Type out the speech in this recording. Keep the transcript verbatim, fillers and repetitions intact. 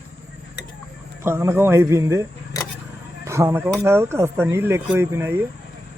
పానకం అయిపోయింది. పానకం కాదు, కాస్త నీళ్ళు ఎక్కువ అయిపోయినాయి.